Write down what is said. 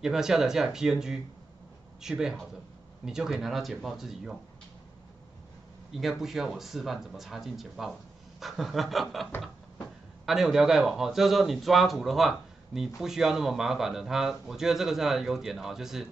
有没有下载下来 PNG 去背好的，你就可以拿到简报自己用。应该不需要我示范怎么插进简报吧？啊，你有了解无？吼，就是说你抓图的话，你不需要那么麻烦的。我觉得这个是它的优点哦，就是。